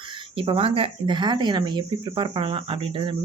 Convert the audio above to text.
இப்போ வாங்க, இந்த ஹேர் டையை நம்ம எப்படி ப்ரிப்பேர் பண்ணலாம் அப்படின்றத நம்ம.